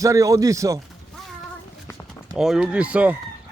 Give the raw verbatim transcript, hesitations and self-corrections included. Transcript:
쌀이 어디 있어? 어, 여기 있어.